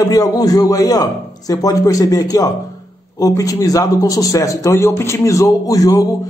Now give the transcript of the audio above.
Abrir algum jogo aí, ó, você pode perceber aqui, ó, otimizado com sucesso. Então ele otimizou o jogo.